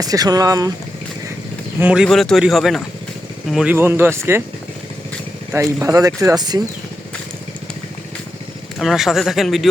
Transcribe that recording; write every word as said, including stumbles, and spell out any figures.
আজকে শুনলাম মুড়ি বলে তৈরি হবে না, মুড়ি বন্ধ আজকে, তাই বাধা দেখতে যাচ্ছি। আপনারা সাথে থাকেন ভিডিও।